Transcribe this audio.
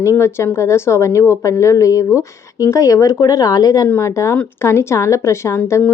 Morning వచ్చాం కదా, so అవన్నీ ఓపెన్లో లేవు. ఇంకా ఎవరు కూడా రాలేదన్నమాట. కానీ చాలా ప్రశాంతంగా.